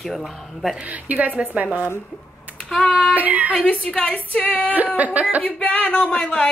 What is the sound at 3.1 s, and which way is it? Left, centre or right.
Speech, right.